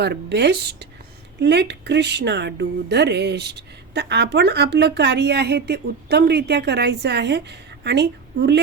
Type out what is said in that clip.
Best, let Krishna do the rest. तर आपण आपलं कार्य आहे ते उत्तमरित्या करायचं आहे आणि उरले.